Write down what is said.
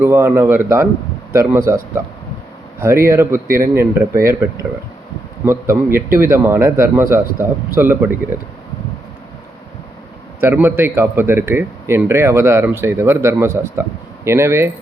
உருவானவர்தான் தர்மசாஸ்தா. ஹரிஹரபுத்திரன் என்ற பெயர் பெற்றவர். மொத்தம் 8 விதமான தர்மசாஸ்தா சொல்லப்படுகிறது. தர்மத்தை காப்பதற்கு என்றே அவதாரம் செய்தவர் தர்மசாஸ்தா. எனவே.